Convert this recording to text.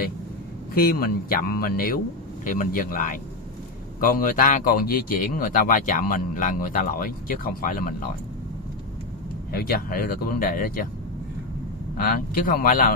Khi mình chậm, mình yếu thì mình dừng lại. Còn người ta còn di chuyển, người ta va chạm mình là người ta lỗi chứ không phải là mình lỗi. Hiểu chưa? Hiểu được cái vấn đề đó chưa? Chứ không phải là.